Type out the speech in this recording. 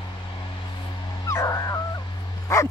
(no speech)